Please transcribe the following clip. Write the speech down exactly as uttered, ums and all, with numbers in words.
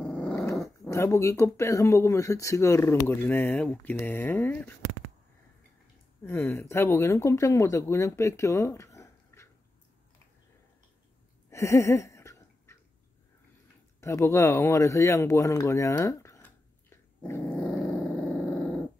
다복이 거 뺏어 먹으면서 지가 으르렁거리네. 웃기네. 응, 다복이는 꼼짝 못하고 그냥 뺏겨. 헤헤헤. 다복아, 엉아래서 양보하는 거냐?